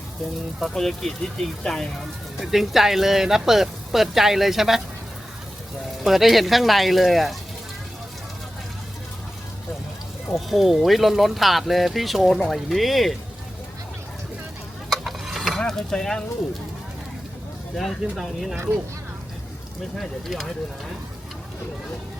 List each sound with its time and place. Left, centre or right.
0.6 s speech: centre
2.4 s speech: centre
6.0 s speech: centre
10.3 s speech: centre
14.8 s mechanisms: centre
17.7 s speech: centre
18.5 s speech: right
20.0 s speech: centre